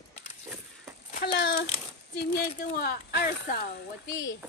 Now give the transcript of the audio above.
Hello，今天跟我二嫂、我弟。